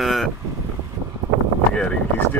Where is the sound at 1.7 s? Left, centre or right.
Centre.